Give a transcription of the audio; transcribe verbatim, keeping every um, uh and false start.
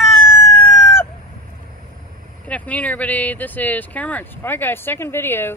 Good afternoon, everybody. This is Karen Mertz. All right, guys, second video.